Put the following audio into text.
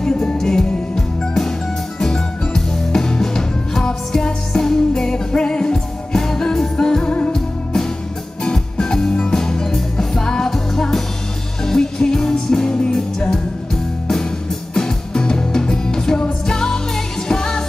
Of the day. Hopscotch Sunday friends having fun. 5 o'clock, weekend's nearly done. Throw a stone, fingers crossed.